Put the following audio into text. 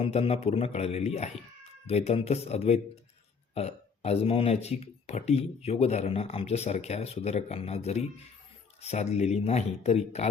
पूर्ण कळलेली आहे. द्वैतांतच अद्वैत आजमावण्याची फटी योगधारणा आमच्यासारख्या सुधारकांना जरी साधलेली नाही तरी काल.